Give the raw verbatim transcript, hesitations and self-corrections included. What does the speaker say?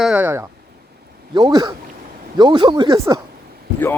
야야야야. 여기, 여기서 물겠어. 야.